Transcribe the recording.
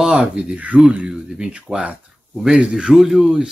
9 de julho de 24. O mês de julho.